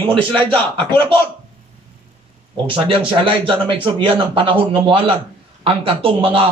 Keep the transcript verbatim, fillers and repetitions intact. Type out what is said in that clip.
Ingon ni si Elijah, ako na po. Og sadyang si Elijah na maigsoon, iyan ang panahon nga muhalad ang katong mga.